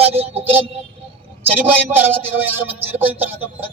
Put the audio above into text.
ఉగ్రం చనిపోయిన తర్వాత 26 మంది చనిపోయిన తర్వాత.